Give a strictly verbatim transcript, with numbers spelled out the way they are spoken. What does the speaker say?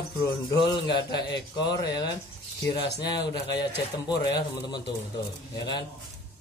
Brondol, nggak ada ekor ya kan. Girasnya udah kayak jet tempur ya teman-teman tuh, tuh ya kan.